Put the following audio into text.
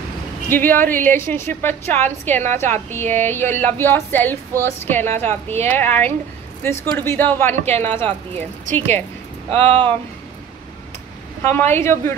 Give your relationship a chance कहना चाहती है, you love yourself first कहना चाहती है, and this could be the one कहना चाहती है, ठीक है। हमारी जो